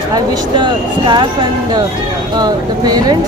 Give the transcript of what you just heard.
I wish the staff and the parents.